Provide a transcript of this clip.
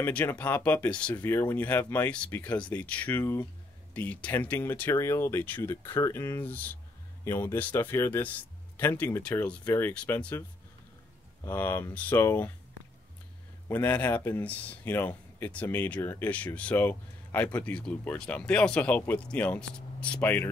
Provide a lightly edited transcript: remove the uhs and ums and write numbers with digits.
Damage in a pop-up is severe when you have mice because they chew the tenting material, they chew the curtains. You know, this stuff here, this tenting material is very expensive. So when that happens, you know, it's a major issue. So I put these glue boards down. They also help with, you know, spiders.